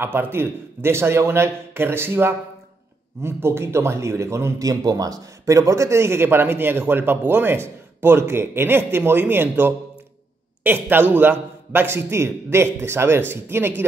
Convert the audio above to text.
A partir de esa diagonal que reciba un poquito más libre, con un tiempo más. Pero ¿por qué te dije que para mí tenía que jugar el Papu Gómez? Porque en este movimiento, esta duda va a existir de este saber si tiene que ir.